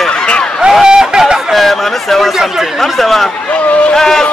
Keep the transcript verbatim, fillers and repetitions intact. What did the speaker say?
Uh, Mame Sewa something. Mame Sewa. Uh,